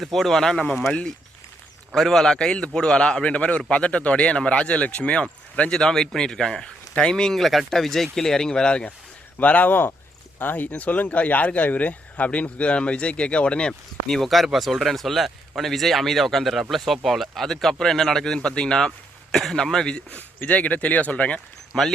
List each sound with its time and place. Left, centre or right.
0.0 s speech: centre
2.0 s speech: centre; by 5.2 s left
5.7 s speech: centre
9.4 s speech: left
10.7 s speech: left
14.1 s speech: centre
20.1 s speech: left
21.7 s speech: centre